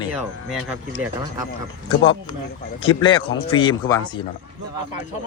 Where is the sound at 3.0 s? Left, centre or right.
Centre.